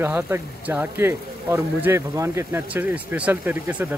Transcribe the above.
तक जाके और मुझे भगवान के इतने अच्छे स्पेशल तरीके से।